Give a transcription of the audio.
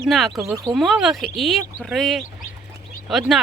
Однакових умовах і при однакових.